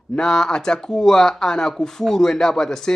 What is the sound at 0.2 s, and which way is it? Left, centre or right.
Speech, centre.